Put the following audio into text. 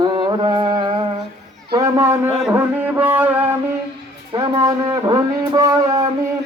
কেমনে ভুলিব আমি, কেমনে ভুলিব আমি।